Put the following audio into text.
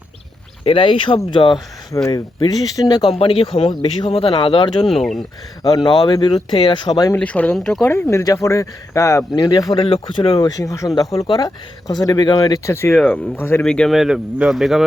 এরাই সব British east India কোম্পানিকে বেশি ক্ষমতা না দেওয়ার জন্য নবাবের বিরুদ্ধে এরা সবাই মিলে ষড়যন্ত্র করে। মীরজাফরের লক্ষ্য ছিল সিংহাসন দখল করা। ঘসেটি বেগমের ইচ্ছা ছিল, ঘসেটি বেগমের।